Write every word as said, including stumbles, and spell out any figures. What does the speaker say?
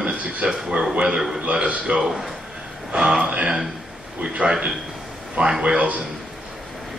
Limits except where weather would let us go. Uh, and we tried to find whales and